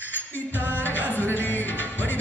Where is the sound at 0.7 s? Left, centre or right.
Left.